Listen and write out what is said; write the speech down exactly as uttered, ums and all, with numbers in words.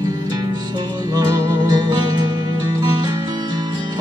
So alone.